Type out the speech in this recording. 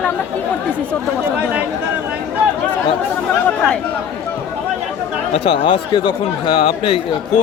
আমরা কি করতেছি 14 বছর ধরে? এই 14 বছর আমরা কোথায়? আচ্ছা, আজকে যখন আপনি কোন